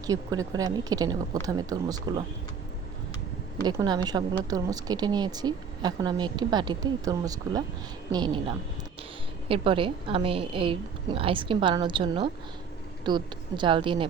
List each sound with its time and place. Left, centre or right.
0.1 s a woman's voice: centre
3.6 s a woman's voice: centre
9.5 s a woman's voice: right